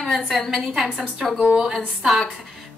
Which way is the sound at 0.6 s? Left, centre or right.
Centre.